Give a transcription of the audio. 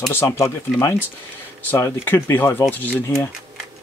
I just unplugged it from the mains, so there could be high voltages in here.